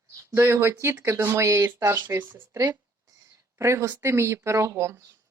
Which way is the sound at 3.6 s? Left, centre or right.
Right.